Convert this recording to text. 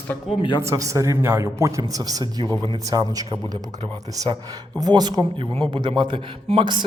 Таком я це все рівняю. Потім це все діло венеціаночка буде покриватися воском, і воно буде мати максимально.